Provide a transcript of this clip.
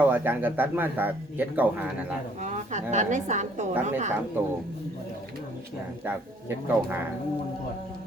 อาจารย์ก็ตัดมาจาก795นั่นล่ะ อ๋อค่ะ ตัดในสามตัว ตัดใน เนาะค่ะ สามตัวจาก795